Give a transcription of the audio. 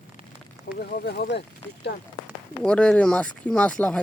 হবে হবে হবে, ঠিক টান। ওরে রে মাছ, কি মাছ লাফাই।